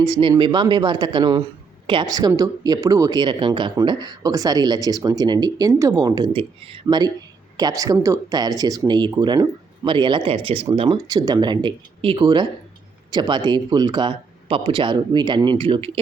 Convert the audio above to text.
నేను మీ బాంబే భారతక్కను. క్యాప్సికంతో ఎప్పుడూ ఒకే రకం కాకుండా ఒకసారి ఇలా చేసుకొని తినండి, ఎంతో బాగుంటుంది. మరి క్యాప్సికంతో తయారు చేసుకునే ఈ కూరను మరి ఎలా తయారు చేసుకుందామో చూద్దాం రండి. ఈ కూర చపాతీ, పుల్కా, పప్పుచారు వీటన్నింటిలోకి.